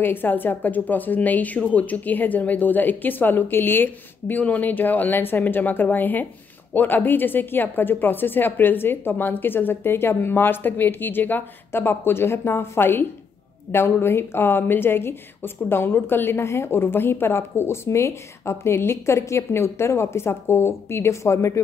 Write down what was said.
एक साल से आपका जो प्रोसेस नई शुरू हो चुकी है, जनवरी 2021 वालों के लिए भी उन्होंने जो है ऑनलाइन असाइनमेंट जमा करवाए हैं। और अभी जैसे कि आपका जो प्रोसेस है अप्रैल से, तो आप मान के चल सकते हैं कि आप मार्च तक वेट कीजिएगा, तब आपको जो है अपना फाइल डाउनलोड वहीं मिल जाएगी, उसको डाउनलोड कर लेना है और वहीं पर आपको उसमें अपने लिख करके अपने उत्तर वापस आपको PDF format में।